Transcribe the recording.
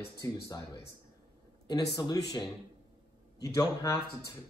Two sideways. In a solution, you don't have to